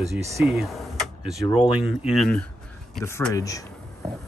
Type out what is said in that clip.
As you see, as you're rolling in the fridge,